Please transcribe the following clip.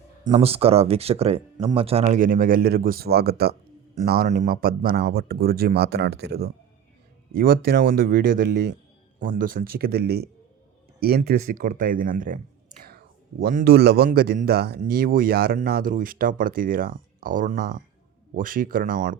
ನಮಸ್ಕಾರ ವೀಕ್ಷಕರೇ, ನಮ್ಮ ಚಾನಲ್ಗೆ ನಿಮಗೆಲ್ಲರಿಗೂ ಸ್ವಾಗತ. ನಾನು ನಿಮ್ಮ ಪದ್ಮನಾಭ ಭಟ್ ಗುರುಜಿ ಮಾತನಾಡ್ತಿರೋದು. ಇವತ್ತಿನ ಒಂದು ವಿಡಿಯೋದಲ್ಲಿ, ಒಂದು ಸಂಚಿಕೆಯಲ್ಲಿ ಏನು ತಿಳಿಸಿಕೊಡ್ತಾ ಇದ್ದೀನಿ ಅಂದರೆ, ಒಂದು ಲವಂಗದಿಂದ ನೀವು ಯಾರನ್ನಾದರೂ ಇಷ್ಟಪಡ್ತಿದ್ದೀರಾ, ಅವ್ರನ್ನ ವಶೀಕರಣ.